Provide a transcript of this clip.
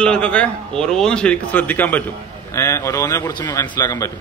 ഉള്ളവർക്കൊക്കെ ഓരോന്നും ശരിക്കും ശ്രദ്ധിക്കാൻ പറ്റും, ഓരോന്നിനെ കുറിച്ചും മനസ്സിലാക്കാൻ പറ്റും.